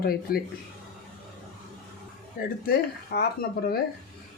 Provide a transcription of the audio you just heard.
இட்லி எடுத்து ஆறின பிறகு.